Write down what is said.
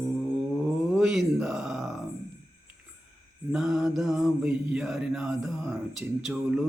గోయిందా. నాదా వయ్యారి నాదా చెంచోలు.